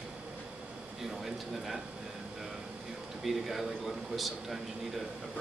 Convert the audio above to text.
You know, into the net, and you know, to beat a guy like Lundqvist, sometimes you need a